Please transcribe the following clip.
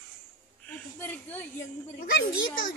Bergoyang, Bukan gitu.